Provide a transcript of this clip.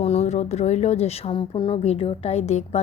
অনুরোধ রইল যে সম্পূর্ণ ভিডিওটাই দেখবা।